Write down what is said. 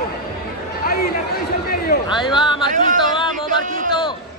Ahí, la rodilla al medio. Ahí va, Marquito, vamos, Marquito.